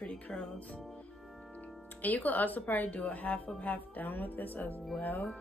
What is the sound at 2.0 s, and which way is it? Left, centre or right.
A woman's voice, left.